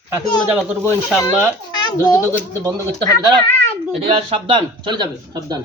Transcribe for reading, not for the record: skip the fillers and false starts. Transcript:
পাখিগুলো জবা করবো ইনশাআল্লাহ। দ্রুত গতিতে বন্ধ করতে হবে। দাঁড়াও, এটা আর সাবধান, চলে যাবে, সাবধান।